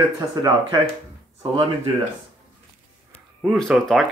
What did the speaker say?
Gonna test it out, okay? So let me do this. Ooh, so dark.